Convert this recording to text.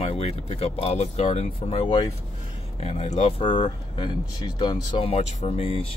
My way to pick up Olive Garden for my wife, and I love her, and she's done so much for me.